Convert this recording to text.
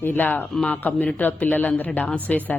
ఇలా మా కమ్యూనిటీలో పిల్లలందరూ డాన్స్ వేశారు.